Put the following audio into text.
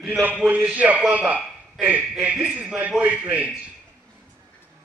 Linakuonyeshea kwamba this is my boyfriend.